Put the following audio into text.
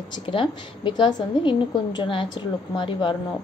வச்சுக்கிறேன். Because வந்து இன்னும் கொஞ்சம் நேச்சுரல் லுக் மாதிரி வரணும்.